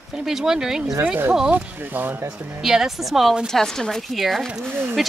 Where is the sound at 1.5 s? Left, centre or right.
Right.